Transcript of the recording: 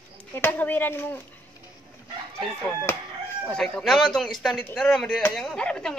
Kay paghawiran mong Cellphone. Naman tong stand dito nara man di ayang. Nara ba tong